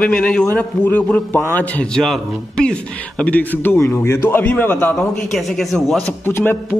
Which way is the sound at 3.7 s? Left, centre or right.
Left.